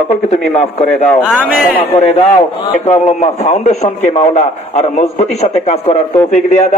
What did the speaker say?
সকলকে তুমি মাফ করে দাও, ক্ষমা করে দাও। একরামুল উম্মাহ ফাউন্ডেশনকে মাওলা আর মজবুতির সাথে কাজ করার তৌফিক দিয়া দাও।